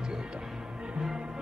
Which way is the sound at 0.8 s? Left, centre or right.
Right.